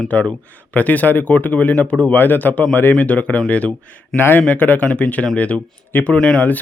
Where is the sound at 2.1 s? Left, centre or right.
Left.